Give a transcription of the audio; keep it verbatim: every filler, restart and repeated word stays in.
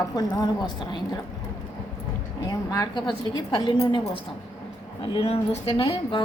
అప్పుడు నూనె పోస్తున్నాం ఇందులో. మేము మామిడికాయ పచ్చడికి పల్లి నూనె పోస్తాం. పల్లి నూనె పోస్తేనే బాగుంటుంది.